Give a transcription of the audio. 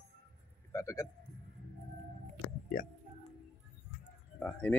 Kita dekat. Ya. Nah, ini.